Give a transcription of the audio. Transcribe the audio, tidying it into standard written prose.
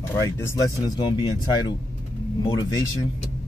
All right, this lesson is going to be entitled Motivation.